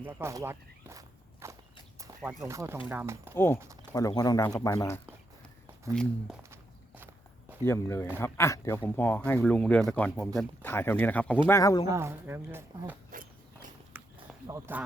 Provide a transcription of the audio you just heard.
แล้วก็วัดหลวงพ่อทองดำ โอ้วัดหลวงพ่อทองดำก็ไปมา เยี่ยมเลยนะครับอ่ะเดี๋ยวผมพอให้คุณลุงเดินไปก่อนผมจะถ่ายแถวนี้นะครับขอบคุณมากครับคุณลุงครับ เดี๋ยวเอา เราตาม